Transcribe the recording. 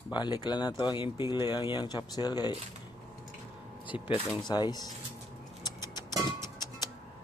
Balik lang na to ang impili ang iyang chop cell kay sipyat ang size.